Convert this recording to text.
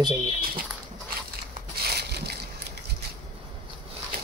चाहिए।